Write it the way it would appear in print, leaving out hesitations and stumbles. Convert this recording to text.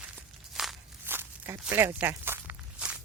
กลับแล้วจ้ะ